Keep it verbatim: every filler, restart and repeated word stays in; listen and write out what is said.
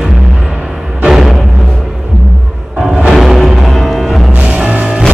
(no speech)